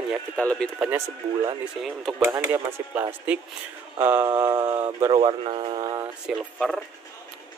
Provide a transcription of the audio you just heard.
Ya, kita lebih tepatnya sebulan di sini. Untuk bahan dia masih plastik, berwarna silver.